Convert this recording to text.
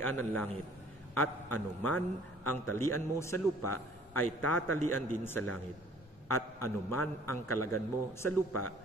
Ng langit, at anuman ang talian mo sa lupa ay tatalian din sa langit, at anuman ang kalagan mo sa lupa.